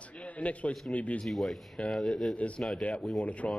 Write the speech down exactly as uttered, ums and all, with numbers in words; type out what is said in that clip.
Next week's going to be a busy week. Uh, there's no doubt we want to try.